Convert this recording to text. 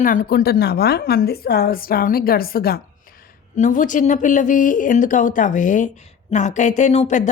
అనుకుంటున్నావా అంది శ్రావణి గడుసుగా. నువ్వు చిన్నపిల్లవి ఎందుకు అవుతావే? నాకైతే నువ్వు పెద్ద.